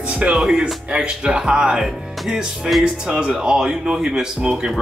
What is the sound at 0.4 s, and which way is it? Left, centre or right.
Speech, centre.